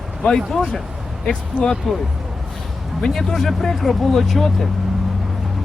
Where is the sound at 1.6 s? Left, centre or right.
Left.